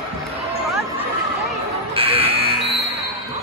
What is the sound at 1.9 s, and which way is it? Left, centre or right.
Fire alarm, centre.